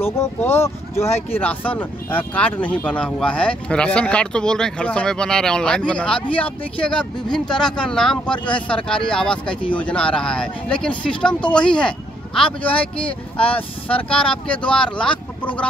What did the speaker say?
लोगों को जो है कि राशन कार्ड नहीं बना हुआ है। राशन कार्ड तो बोल रहे हैं हर समय बना रहे हैं, ऑनलाइन बना। अभी आप देखिएगा विभिन्न तरह का नाम पर जो है सरकारी आवास का योजना आ रहा है, लेकिन सिस्टम तो वही है। आप जो है कि सरकार आपके द्वार लाख प्रोग्राम।